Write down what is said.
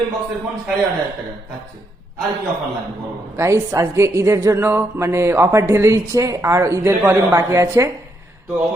বক্সের ফোন 8,500 টাকা থাকছে। আর কি অফার লাগবে বলো? গাইস, আজকে ঈদের জন্য মানে অফার ঢেলে দিচ্ছে, আর ঈদের কদিন বাকি আছে। তো।